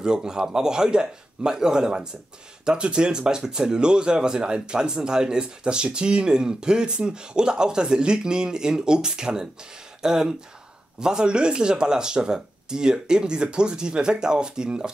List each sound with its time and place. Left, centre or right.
0.0 s a man's voice: centre